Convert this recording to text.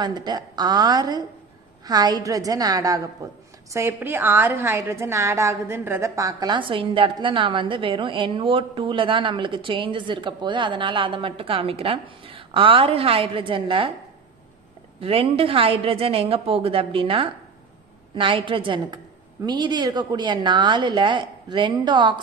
வந்துட்டு 6 hydrogen add ஆக போகுது. ஸோ எப்படி 6 ஹைட்ரஜன் ஆட் ஆகுதுன்றதை பார்க்கலாம். ஸோ இந்த இடத்துல நான் வந்து வெறும் NO2ல தான் நம்மளுக்கு சேஞ்சஸ் இருக்க போகுது, அதனால் அதை மட்டும் காமிக்கிறேன். 6 ஹைட்ரஜனில் 2 ஹைட்ரஜன் எங்கே போகுது அப்படின்னா நைட்ரஜனுக்கு. மீதி இருக்கக்கூடிய 4ல் 2.